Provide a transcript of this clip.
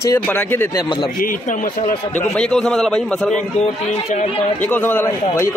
ये बना के देते हैं मतलब। ये इतना मसाला सब। देखो भाई, ये कौन सा मसाला भाई? मसाला 1 2 3 4 5। ये कौन सा मसाला है भाई?